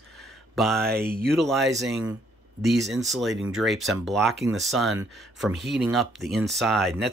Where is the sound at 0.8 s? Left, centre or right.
Right.